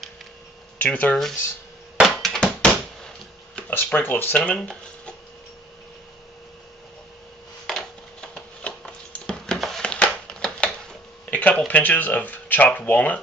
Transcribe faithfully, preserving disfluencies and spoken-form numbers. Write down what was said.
two thirds, a sprinkle of cinnamon, a couple pinches of chopped walnuts.